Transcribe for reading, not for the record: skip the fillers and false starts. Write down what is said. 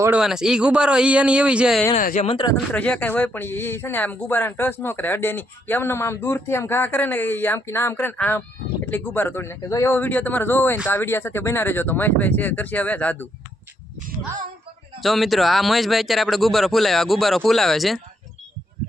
તોડવાના છે. એ ગુબારો એ એની એવી છે, એને જે મંત્ર તંત્ર જે કાંઈ હોય પણ એ છે ને આમ ગુબારાને ટચ ન કરે, અડે નહીં. એમને આમ દૂરથી આમ ઘા કરે ને એ આમ કે આમ કરે ને આમ, એટલે ગુબારો તોડી નાખે. જો એવો વિડીયો તમારે જોવો હોય ને તો આ વિડીયો સાથે બન્યા રહેજો. તો મહેશભાઈ છે કરશે હવે જાદુ. જો મિત્રો, આ મહેશભાઈ અત્યારે આપણે ગુબારો ફૂલાવ્યો, આ ગુબારો ફૂલાવે છે.